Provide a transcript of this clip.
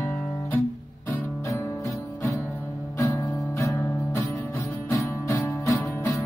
(no speech)